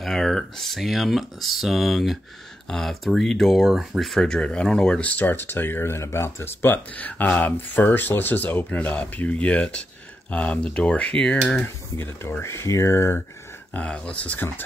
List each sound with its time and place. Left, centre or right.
0.0 s speech: centre
12.0 s speech: left
13.7 s speech: centre